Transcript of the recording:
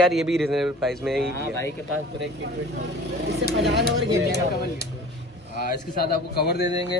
यार ये भी रीजनेबल प्राइस में ही दिया। भाई के पास पूरे किट विट। इससे 50 ओवर खेल। हाँ, इसके साथ आपको कवर दे देंगे।